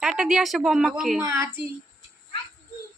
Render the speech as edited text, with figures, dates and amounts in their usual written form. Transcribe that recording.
Tata দিয়ে আসো বম্মাকে। আছি।